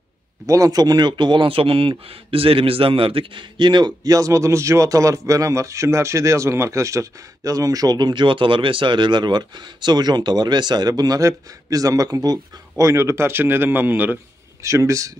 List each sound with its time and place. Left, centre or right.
0.5 s a man's voice: right
14.6 s speech: right